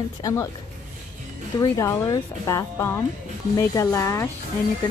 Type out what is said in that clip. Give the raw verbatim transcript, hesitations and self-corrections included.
And look, three dollars a bath bomb, Mega Lash, and you're gonna